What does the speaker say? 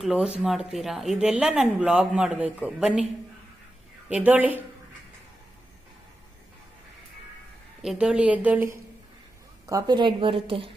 Close ಮಾಡ್ತೀರಾ, ಇದೆಲ್ಲ ನಾನು ವ್ಲಾಗ್ ಮಾಡಬೇಕು. ಬನ್ನಿ, ಎದ್ದೊಳಿ ಎದ್ದೊಳಿ ಎದ್ದೊಳಿ, ಕಾಪಿರೈಟ್ ಬರುತ್ತೆ.